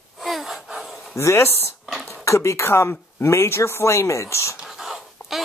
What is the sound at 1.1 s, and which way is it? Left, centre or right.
Speech, left.